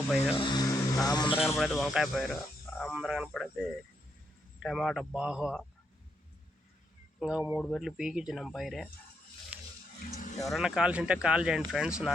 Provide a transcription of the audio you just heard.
పైరు. ఆ ముందర కనపడేది వంకాయ పైరు. ఆ ముందర కనపడేది టమాటా బాహువా. ఇంకా 3 బెడ్లు పీకిచ్చినాం పైరే. ఎవరైనా కాల్స్ ఉంటే కాల్ చేయండి ఫ్రెండ్స్. నా.